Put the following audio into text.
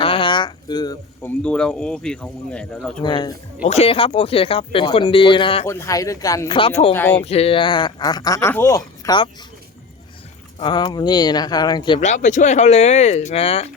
อ่าฮะ คือผมดูแล้วโอ้พี่เขาเหนื่อยแล้วเราช่วย โอเคครับ โอเคครับ เป็นคนดีนะ คนไทยด้วยกัน ครับผมโอเคฮะอ่ะอ่ะอ่ะ โอ้ ครับอ๋อนี่นะครับกำลังเก็บแล้วไปช่วยเขาเลยนะฮะ